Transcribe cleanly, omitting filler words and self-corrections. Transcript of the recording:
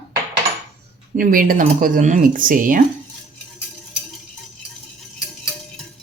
ഇനി വീണ്ടും നമുക്കിതൊന്ന് മിക്സ് ചെയ്യാം.